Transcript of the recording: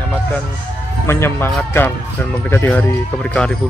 Menyemangatkan dan memperingati Hari Kemerdekaan Republik.